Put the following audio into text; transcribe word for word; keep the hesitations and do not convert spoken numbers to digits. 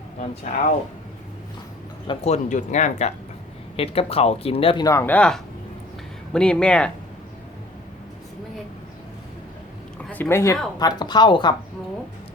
ตอนเช้า แล้วคนหยุดงานกะเฮ็ดกับข้าวกินเด้อพี่น้องเด้อมื้อนี้แม่ สิมาเฮ็ด สิแม่เฮ็ดผัดกะเพราครับ หมู